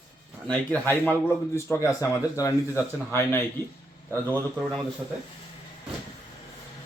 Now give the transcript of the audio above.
নাইকির high মালগুলো কিন্তু স্টকে আছে আমাদের। যারা নিতে যাচ্ছেন হাই নাইকি, তারা যোগাযোগ করবেন আমাদের সাথে।